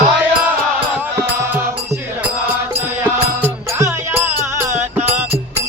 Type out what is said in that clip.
आता.